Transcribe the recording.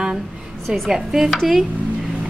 So he's got 50.